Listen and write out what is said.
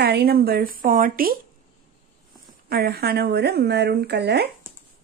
Saree number 40, அழகான ஒரு maroon colour.